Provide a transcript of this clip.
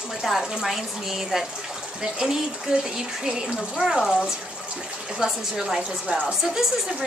What that reminds me that any good that you create in the world, it blesses your life as well. So this is the